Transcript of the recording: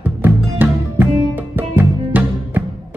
(no speech)